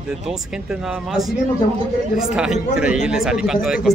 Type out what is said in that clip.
De dos gentes nada más. Está increíble, salí cuánto de costar.